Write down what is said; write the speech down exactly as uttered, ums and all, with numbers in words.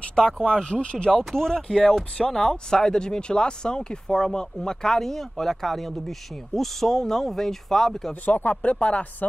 Está com ajuste de altura, que é opcional, saída de ventilação, que forma uma carinha, olha a carinha do bichinho. O som não vem de fábrica, só com a preparação.